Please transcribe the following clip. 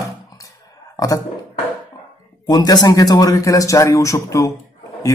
आता कोणत्या संख्येचा वर्ग केल्यास 4 येऊ शकतो?